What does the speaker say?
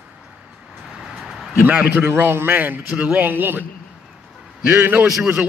You're married to the wrong man, to the wrong woman. You didn't know she was a